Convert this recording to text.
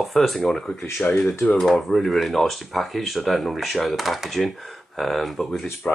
First thing I want to quickly show you, they do arrive really, really nicely packaged. I don't normally show the packaging, but with this brand